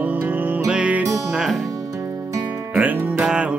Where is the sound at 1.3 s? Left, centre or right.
Centre.